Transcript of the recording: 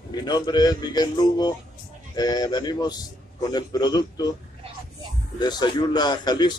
Mi nombre es Miguel Lugo. Venimos con el producto de Sayula, Jalisco.